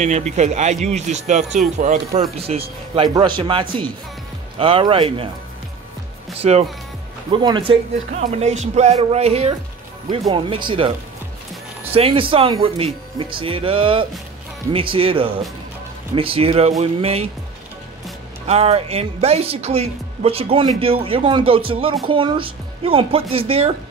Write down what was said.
In there because I use this stuff too for other purposes, like brushing my teeth. All right now. So we're going to take this combination platter right here. We're going to mix it up. Sing the song with me. Mix it up, mix it up, mix it up with me. All right, and basically what you're going to do, you're going to go to little corners. You're going to put this there.